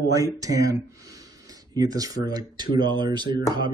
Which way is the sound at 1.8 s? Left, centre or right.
Centre.